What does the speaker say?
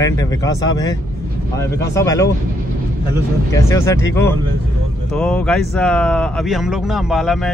विकास साहब हैं। विकास साहब hello. Hello sir, कैसे हो सर? ठीक हो? तो गाइस अभी हम लोग ना अम्बाला में।